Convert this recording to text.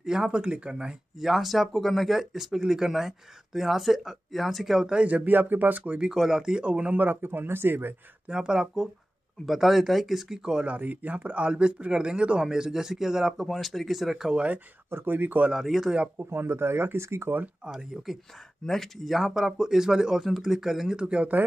यहाँ पर क्लिक करना है। यहाँ से आपको करना क्या है, इस पर क्लिक करना है। तो यहाँ से क्या होता है, जब भी आपके पास कोई भी कॉल आती है और वो नंबर आपके फ़ोन में सेव है तो यहाँ पर आपको बता देता है किसकी कॉल आ रही है। यहाँ पर ऑलवेज पर कर देंगे तो हमेशा, जैसे कि अगर आपका फ़ोन इस तरीके से रखा हुआ है और कोई भी कॉल आ रही है तो ये आपको फ़ोन बताएगा किसकी कॉल आ रही है। ओके, नेक्स्ट यहाँ पर आपको इस वाले ऑप्शन पर क्लिक कर देंगे तो क्या होता है,